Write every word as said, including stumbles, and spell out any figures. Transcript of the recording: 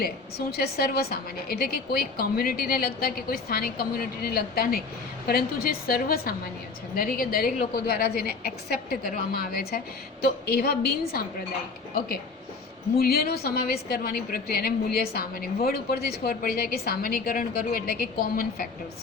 શું છે? સર્વસામાન્ય, એટલે કે કોઈ કમ્યુનિટીને લગતા કે કોઈ સ્થાનિક કમ્યુનિટીને લગતા નહીં, પરંતુ જે સર્વસામાન્ય છે, દરેકે દરેક લોકો દ્વારા જેને એક્સેપ્ટ કરવામાં આવે છે, તો એવા બિન સાંપ્રદાયિક, ઓકે, મૂલ્યનો સમાવેશ કરવાની પ્રક્રિયાને મૂલ્ય સામાન્ય. વર્ડ ઉપરથી જ ખબર પડી જાય કે સામાન્યકરણ કરવું એટલે કે કોમન ફેક્ટર્સ.